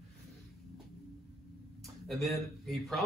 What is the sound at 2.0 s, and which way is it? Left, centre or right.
Speech, centre.